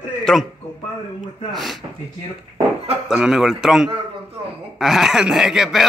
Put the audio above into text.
Tron. Compadre, ¿cómo estás? Te quiero. Está mi amigo el Tron. ¿Qué pedo?